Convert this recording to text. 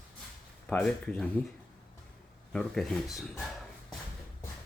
바베큐장이 이렇게 생겼습니다.